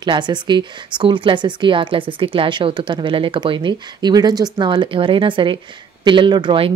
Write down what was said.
క్లాసెస్కి, స్కూల్ క్లాసెస్కి, ఆ క్లాసెస్కి క్లాష్ అవుతూ తను వెళ్ళలేకపోయింది. ఈ వీడియోని చూస్తున్న వాళ్ళు ఎవరైనా సరే పిల్లల్లో డ్రాయింగ్